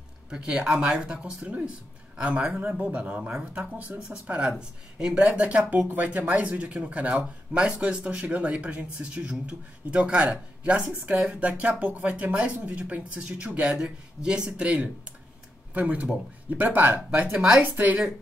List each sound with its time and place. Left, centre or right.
0.3 s speech: centre
17.3 s speech: centre
17.6 s speech: centre